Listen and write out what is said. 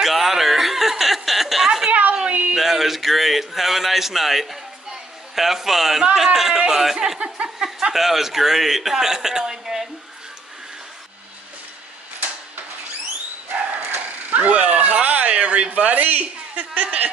Got her. Happy Halloween. That was great. Have a nice night. Have fun. Bye. Bye. That was great. That was really good. Well, hi, everybody.